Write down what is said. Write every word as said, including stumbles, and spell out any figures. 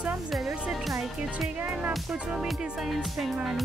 तो आप ज़रूर से ट्राई कीजिएगा एंड आपको जो भी डिज़ाइंस बनवानी।